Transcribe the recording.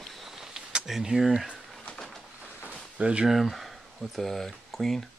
In here, bedroom with a queen.